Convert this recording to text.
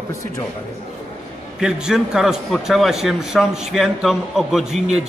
Questi giovani. Pielgrzymka rozpoczęła się mszą świętą o godzinie